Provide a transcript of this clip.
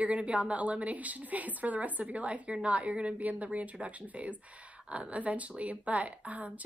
You're going to be on the elimination phase for the rest of your life. You're not. You're going to be in the reintroduction phase eventually. But